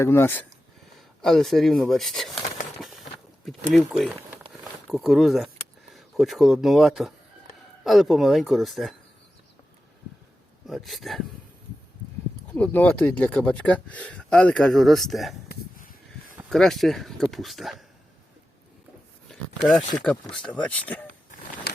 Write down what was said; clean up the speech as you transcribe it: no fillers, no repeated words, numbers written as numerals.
Як у нас. Але все рівно, бачите, під плівкою кукуруза, хоч холоднувато, але помаленьку росте. Бачите. Холоднувато і для кабачка, але, кажу, росте. Краще капуста. Краще капуста, бачите.